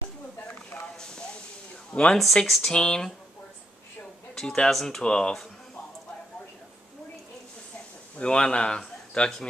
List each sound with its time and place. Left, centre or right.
0.9 s hiss: centre
1.9 s speech: centre
2.4 s speech: centre
2.7 s speech: centre
4.4 s speech: centre
8.2 s a man's voice: centre